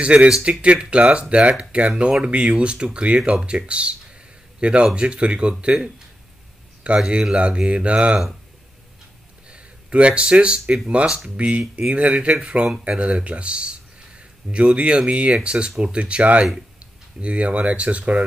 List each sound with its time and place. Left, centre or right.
0.0 s a man's voice: right
9.5 s speech: right